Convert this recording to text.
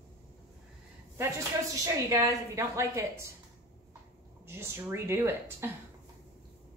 That just goes to show you guys, if you don't like it, just redo it.